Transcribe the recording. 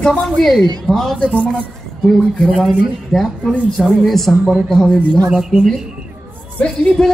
තමන්ගේ පාද පමණක් උපයෝගී කරගනිමින් දෑත් වලින් ශරීරයේ සම්බරතාවය විදහා දක්වමින් මේ ඉනිපෙළ.